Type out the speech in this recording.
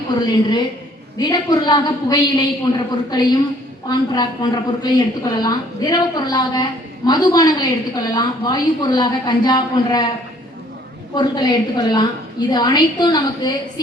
பொருள் என்று திடப்பொருளாக புகையிலை போன்ற பொருட்களையும் பான்பராக் போன்ற பொருட்களையும் எடுத்துக்கொள்ளலாம். திரவ பொருளாக மதுபானங்களை எடுத்துக்கொள்ளலாம். வாயு பொருளாக கஞ்சா போன்ற பொருட்களை எடுத்துக்கொள்ளலாம். இது அனைத்தும் நமக்கு.